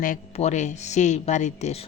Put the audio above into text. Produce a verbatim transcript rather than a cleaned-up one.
অনেক পরে সেই বাড়িতে।